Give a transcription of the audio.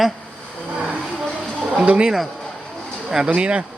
ตรงนี้นะตรงนี้นะ